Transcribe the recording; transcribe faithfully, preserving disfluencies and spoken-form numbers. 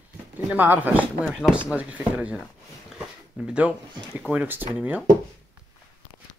كاين اللي ما عرفهاش. المهم حنا وصلنا ديك الفكرة ديالنا. نبداو Equinox ثمنمية.